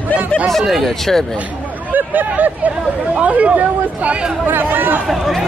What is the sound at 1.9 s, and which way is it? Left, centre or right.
Speech, right.